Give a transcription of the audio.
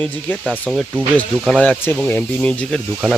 মিউজিকের তার সঙ্গে টু বেস দুখানা যাচ্ছে এবং এমপি মিউজিকের দুখানা।